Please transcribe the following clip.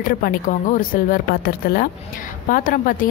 Filter பண்ணிக்கோங்க ஒரு silver பாத்திரத்தில். பாத்திரம் பார்த்தீங்கன்னா.